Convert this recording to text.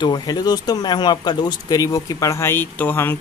तो हेलो दोस्तों, मैं हूं आपका दोस्त गरीबों की पढ़ाई। तो हम